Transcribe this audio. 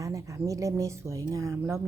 นะคะ มีดเล่มนี้สวยงามแล้ว